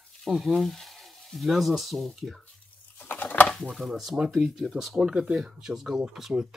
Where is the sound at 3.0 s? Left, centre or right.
Left.